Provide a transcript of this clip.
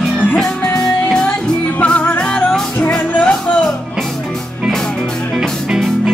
And I keep on, I don't care no more.